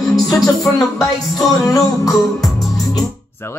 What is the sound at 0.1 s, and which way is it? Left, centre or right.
Music, centre.